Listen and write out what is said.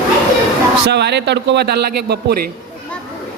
સવારે તડકો વધારે લાગે કે બપોરે?